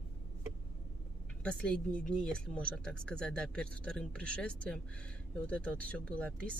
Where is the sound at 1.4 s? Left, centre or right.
Centre.